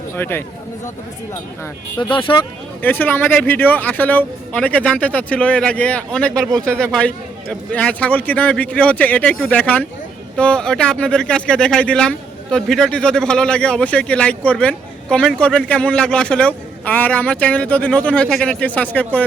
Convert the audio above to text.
ওইটাই। আপনি যত বেশি লাগবে। হ্যাঁ, তো দর্শক, এই ছিল আমাদের ভিডিও। আসলেও অনেকে জানতে চাচ্ছিল, এর আগে অনেকবার বলছে যে ভাই হ্যাঁ, ছাগল কী দামে বিক্রি হচ্ছে এটা একটু দেখান। তো ওটা আপনাদেরকে আজকে দেখাই দিলাম। তো ভিডিওটি যদি ভালো লাগে অবশ্যই একটি লাইক করবেন, কমেন্ট করবেন কেমন লাগলো আসলেও। আর আমার চ্যানেলে যদি নতুন হয়ে থাকেন একটি সাবস্ক্রাইব করে।